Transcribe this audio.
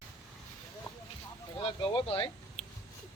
सगळा गवत आहे.